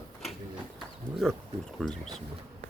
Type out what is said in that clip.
Ну, я куртку візьму з собою.